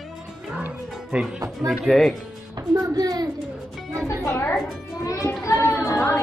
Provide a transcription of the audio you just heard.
Hey, Jake.